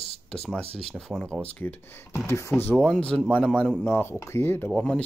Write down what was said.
Das meiste Licht nach vorne rausgeht. Die Diffusoren sind meiner Meinung nach okay, da braucht man nicht.